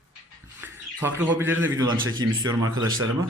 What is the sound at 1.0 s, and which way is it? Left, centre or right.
Speech, centre.